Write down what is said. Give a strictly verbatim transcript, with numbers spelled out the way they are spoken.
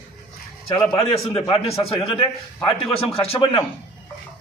చాలా బాధ చేస్తుంది పార్టీని సస్పెండ్, ఎందుకంటే పార్టీ కోసం కష్టపడినాం.